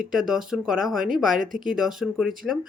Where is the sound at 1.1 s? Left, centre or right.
Right.